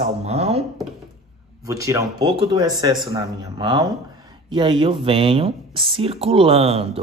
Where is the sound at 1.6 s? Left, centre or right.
Centre.